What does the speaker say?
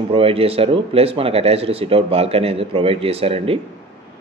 Provide చేశారు. Plus మనకు attached sit-out balcony అనేది ప్రొవైడ్ చేశారండి.